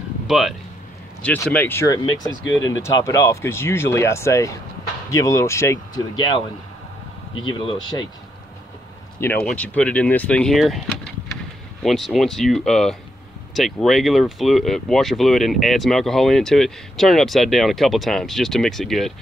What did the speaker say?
But just to make sure it mixes good and to top it off, because usually I say give a little shake to the gallon. You give it a little shake. Once you put it in this thing here, once you take regular washer fluid and add some alcohol into it, turn it upside down a couple times just to mix it good.